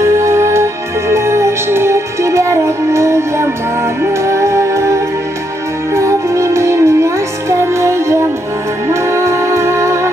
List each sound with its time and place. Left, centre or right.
0.0 s music: right